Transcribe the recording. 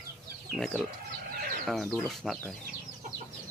นี่ก็ ดูลักษณะไก่